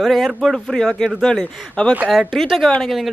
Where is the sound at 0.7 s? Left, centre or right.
Centre.